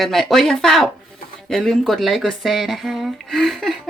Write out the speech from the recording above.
กันใหม่ โอ้ยอย่าเฝ้า อย่าลืมกดไลค์กดแชร์นะคะ